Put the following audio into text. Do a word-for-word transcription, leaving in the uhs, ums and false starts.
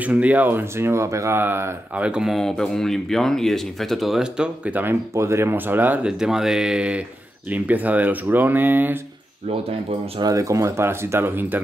Un día os enseño a pegar, a ver cómo pego un limpión y desinfecto todo esto, que también podremos hablar del tema de limpieza de los hurones, luego también podemos hablar de cómo desparasitar los internos.